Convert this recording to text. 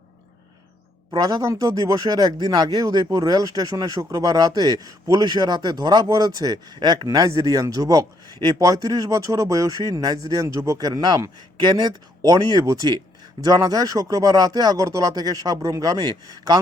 প্রজাতন্ত্র দিবসের একদিন আগে উদয়পুর রেল স্টেশনে শুক্রবার রাতে পুলিশের হাতে ধরা পড়েছে এক নাইজেরিয়ান যুবক। এই 35 বছর বয়সী নাইজেরিয়ান যুবকের নাম কেনেথ অনিয়েবুচি। জানা যায়, শুক্রবার রাতে আগরতলা থেকে সাবরুমগামী।